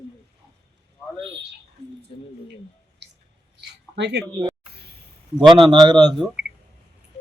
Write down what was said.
Gona Nagaraju.